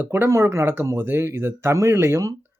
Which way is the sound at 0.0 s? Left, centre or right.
Right.